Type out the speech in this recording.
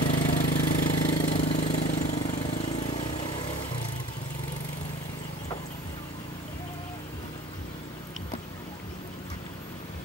(no speech)